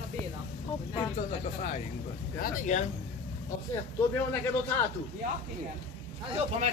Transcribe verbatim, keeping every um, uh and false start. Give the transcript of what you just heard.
Hoppá. Itt vannak a fáinkban. Hát igen. Azt mondja, tudod, mi van neked ott hátul? Ja, igen. Hát jobb, ha meg.